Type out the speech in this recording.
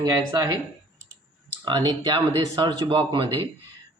घ्यायचं आहे आणि त्यामध्ये सर्च बॉक्समध्ये.